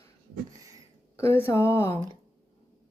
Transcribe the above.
그래서.